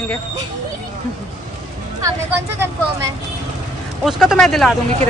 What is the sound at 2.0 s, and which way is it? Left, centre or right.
Speech, centre.